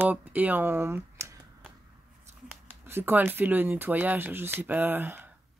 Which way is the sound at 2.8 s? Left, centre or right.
Right.